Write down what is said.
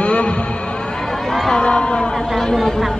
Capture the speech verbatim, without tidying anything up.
Waalaikumsalam warahmatullahi wabarakatuh.